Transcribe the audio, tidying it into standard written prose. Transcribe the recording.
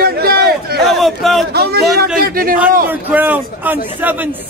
How about the London Underground on 7